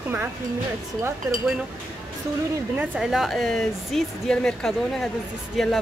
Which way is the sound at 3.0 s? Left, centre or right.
Centre.